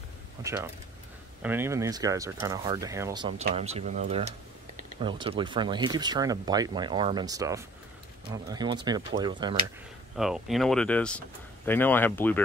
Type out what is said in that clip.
Watch out. I mean, even these guys are kind of hard to handle sometimes, even though they're relatively friendly. He keeps trying to bite my arm and stuff. I don't know. He wants me to play with him or... Oh, you know what it is? They know I have blueberry.